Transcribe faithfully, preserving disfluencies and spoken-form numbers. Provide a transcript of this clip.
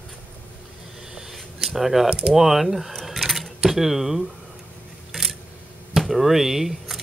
I got one, two, three,